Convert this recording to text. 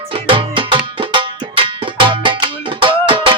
আমি ভুল।